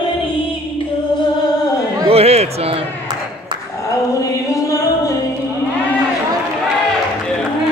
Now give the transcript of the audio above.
Go ahead, son. I would use my wings.